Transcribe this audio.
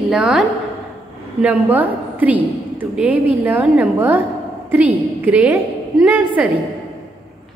Learn number 3. Today we learn number 3, grade nursery.